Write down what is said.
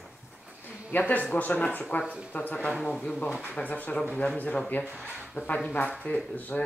Ja też zgłoszę na przykład to, co pan mówił, bo tak zawsze robiłam i zrobię do pani Marty, że